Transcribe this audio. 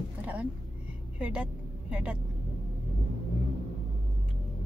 That one? Hear that? Hear that?